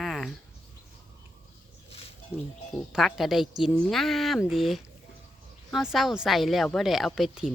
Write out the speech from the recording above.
นี่ปลูกผักก็ได้กินงามดี เฮาเซาใช้แล้วบ่ได้เอาไปถิ่ม